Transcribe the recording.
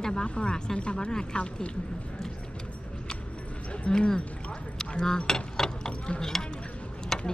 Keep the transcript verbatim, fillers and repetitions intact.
Barbara, Santa Barbara County. Ừ, ngon. Ừ.